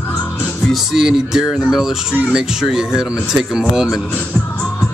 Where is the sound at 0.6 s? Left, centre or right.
Centre.